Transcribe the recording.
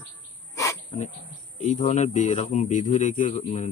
মানে এই ধরনের এরকম বেঁধে রেখে।